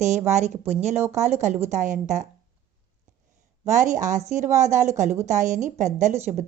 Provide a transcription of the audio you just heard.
వారికి పుణ్యలోకాలు కలుగుతాయంట. వారి ఆశీర్వాదాలు కలుగుతాయని పెద్దలు చెబుతారు.